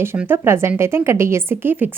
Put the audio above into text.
ఉద్దేశంతో ప్రజెంట్ అయితే ఇంకా డిఎస్సికి ఫిక్స్.